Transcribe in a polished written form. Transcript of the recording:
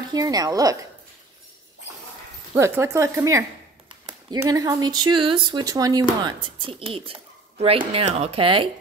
Here now, look. Look, look, look, come here. You're going to help me choose which one you want to eat right now, okay?